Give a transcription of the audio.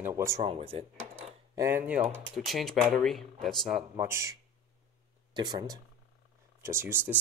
Know what's wrong with it. And to change battery, that's not much different. Just use this.